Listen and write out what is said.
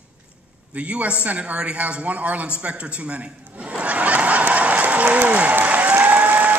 The U.S. Senate already has one Arlen Specter too many.